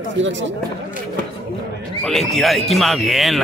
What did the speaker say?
No le tira de aquí más bien.